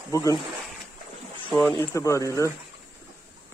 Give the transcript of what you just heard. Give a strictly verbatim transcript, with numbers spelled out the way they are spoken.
Bugün şu an itibariyle.